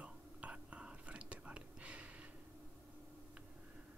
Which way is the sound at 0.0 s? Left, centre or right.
Centre.